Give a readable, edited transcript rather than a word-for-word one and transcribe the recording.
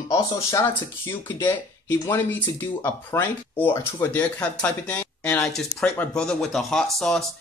Also, shout out to Cube Cadet. He wanted me to do a prank or a truth or dare type of thing, and I just pranked my brother with a hot sauce.